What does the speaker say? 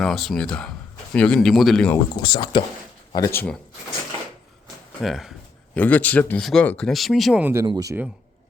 나왔습니다. 여긴 리모델링 하고 있고 싹 다 아래층은. 예, 여기가 진짜 누수가 그냥 심심하면 되는 곳이에요.